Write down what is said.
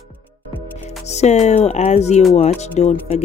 So as you watch, don't forget.